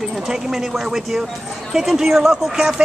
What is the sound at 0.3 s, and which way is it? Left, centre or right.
Speech, centre.